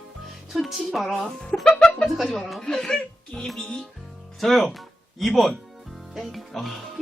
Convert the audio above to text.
저 치지 마라. 검색하지 마라. 끼비. 저요. 2번. 네. 아.